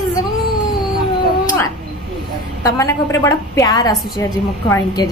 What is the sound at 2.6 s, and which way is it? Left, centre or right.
A woman's voice, centre.